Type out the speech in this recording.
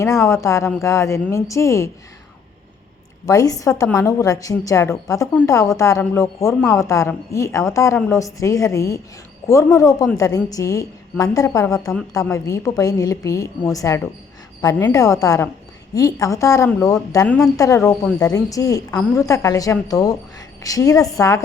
అవతారంగా జన్మించి వైవస్వత మనువు రక్షించాడు. 11వ అవతారంలో కూర్మావతారం. ఈ అవతారంలో శ్రీహరి కూర్మరూపం ధరించి మందర పర్వతం తమ వీపుపై నిలిపి మోశాడు. 12వ అవతారం. ఈ అవతారంలో ధన్వంతర రూపం ధరించి అమృత కలశంతో క్షీరసాగర.